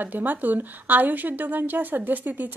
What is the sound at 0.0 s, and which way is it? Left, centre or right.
A woman's voice, right.